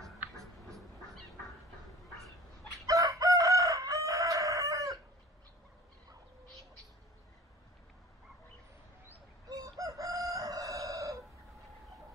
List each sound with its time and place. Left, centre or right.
2.9 s chicken: right
9.5 s chicken: right